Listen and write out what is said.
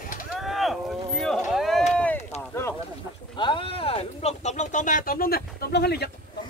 Nplooj, tom nplooj tau mas, tom nplooj ntag, tom nplooj li yog.